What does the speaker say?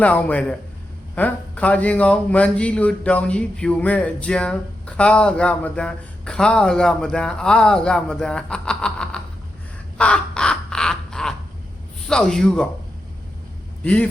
အောင်မယ်တဲ့ဟမ်ခါချင်းကောင်မန်ကြီးလိုတောင်ကြီးဖြိုမဲ့အကြံခါကမတန်ခါကမတန်အာကမတန်စောက်ယူကောင်ဒီ။